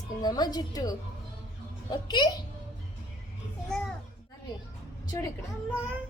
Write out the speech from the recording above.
ఉందమ్మా జుట్టు. ఓకే, చూడు ఇక్కడ.